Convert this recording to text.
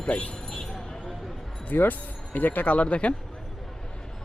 Price. Viewers, এই যে একটা কালার দেখেন।